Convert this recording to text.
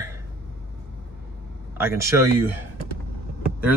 I can show you. There's